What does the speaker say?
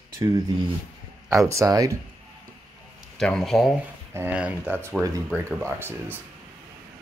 To the outside, down the hall, and that's where the breaker box is.